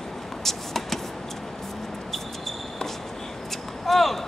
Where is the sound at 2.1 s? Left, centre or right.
Centre.